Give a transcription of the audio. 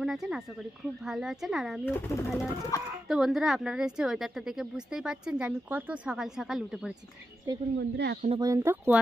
কেমন আছেন? আশা করি খুব ভালো আছেন, আর আমিও খুব ভালো আছি। তো বন্ধুরা, আপনারা এসে ওয়েদারটা দেখে বুঝতেই পারছেন যে আমি কত সকাল সকাল উঠে পড়েছি। দেখুন বন্ধুরা, এখনও পর্যন্ত কুয়াশা।